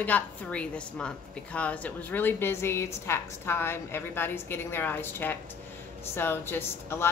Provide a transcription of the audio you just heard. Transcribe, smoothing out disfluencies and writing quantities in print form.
Got 3 this month because it was really busy. It's tax time. Everybody's getting their eyes checked. So just a lot.